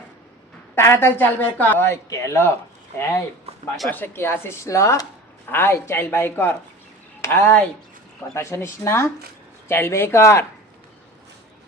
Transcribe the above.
তাড়াতাড়ি চাল বের কর। ওই কেলো, এই বাসায় কে আসিস ল? আয় চাল বাই কর। আয়, কথা শুনিস না, চাল বের কর।